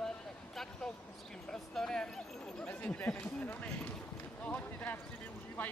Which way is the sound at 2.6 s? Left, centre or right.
Centre.